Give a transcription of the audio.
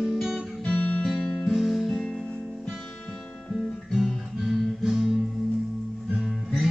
(no speech)